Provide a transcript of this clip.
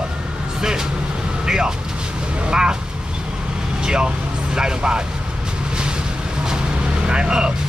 4、6、8、9、10来200，来2。